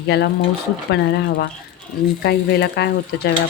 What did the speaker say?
याला मऊसूदपणा राहावा. काही वेळेला काय होतं, ज्यावेळी.